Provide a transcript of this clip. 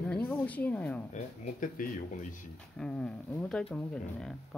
何が欲しいのよ。え、持ってっていいよ、この石。うん、重たいと思うけどね。